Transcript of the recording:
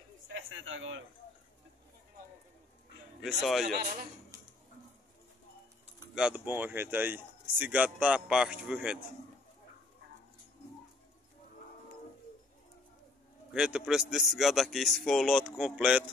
60 agora. Vê só aí, ó. Gado bom, gente, aí. Esse gado tá a parte, viu, gente? Gente, o preço desse gado aqui, se for o lote completo,